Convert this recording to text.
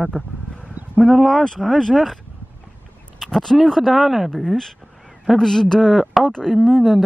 Moet nou luisteren, hij zegt, wat ze nu gedaan hebben is, hebben ze de auto-immuun en de